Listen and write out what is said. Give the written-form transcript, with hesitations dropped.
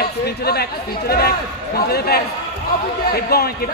Spin to the back, spin to the back, spin to the back. Keep going, keep.